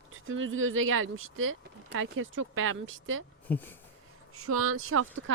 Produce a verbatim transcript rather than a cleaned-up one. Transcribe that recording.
Tüpümüz göze gelmişti. Herkes çok beğenmişti. Şu an şaftı.